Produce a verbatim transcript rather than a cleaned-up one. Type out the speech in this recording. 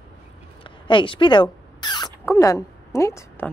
Hey, Speedo. Kom dan. Niet? Dan.